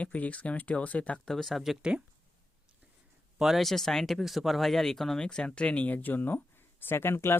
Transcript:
Physics, chemistry অবশ্যই থাকতে হবে সাবজেক্টে। পরে রয়েছে scientific supervisor economics and ট্রেনিংয়ের জন্য সেকেন্ড ক্লাস।